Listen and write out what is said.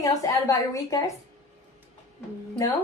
Anything else to add about your week, guys? No?